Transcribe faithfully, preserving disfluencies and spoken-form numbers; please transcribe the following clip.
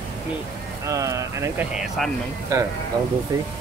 มีเอ่ออันนั้นก็แหสั้นมั้ง อ่าลองดูซิ